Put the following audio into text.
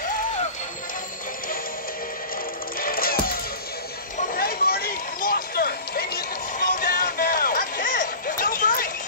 Okay, Marty, you lost her. Maybe you can slow down now. I can't. There's no brakes.